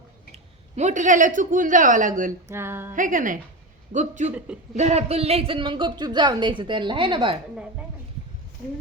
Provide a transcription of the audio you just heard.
मोठं झाल्यावर चुकून जावं लागल. हाय का नाही? गुपचूप घरातून न्यायचं आणि मग गुपचूप जाऊन द्यायचं त्यांना, हाय ना बाळ? नाही बाय.